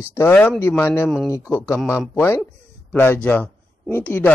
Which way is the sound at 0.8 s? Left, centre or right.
Left.